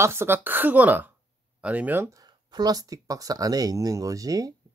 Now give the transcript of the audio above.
박스가 크거나 아니면 플라스틱 박스 안에 있는 것이.